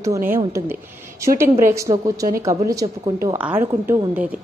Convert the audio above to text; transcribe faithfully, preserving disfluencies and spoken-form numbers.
ఉంటుంది. షూటింగ్ బ్రేక్స్లో కూర్చొని కబుర్లు చెప్పుకుంటూ ఆడుకుంటూ ఉండేది.